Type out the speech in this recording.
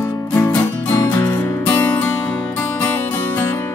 (no speech)